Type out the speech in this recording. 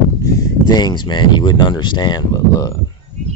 things, man, you wouldn't understand, but look.